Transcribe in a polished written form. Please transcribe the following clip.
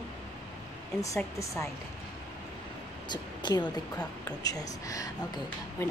Insecticide to kill the cockroaches. Okay, when